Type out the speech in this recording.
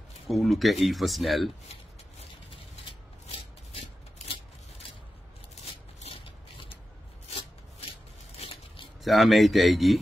Kon un luku en even snel. San a man e taigi.